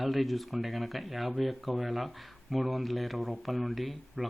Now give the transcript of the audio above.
Salary చూసుకుంటే కనుక 51,320 రూపాయల నుండి.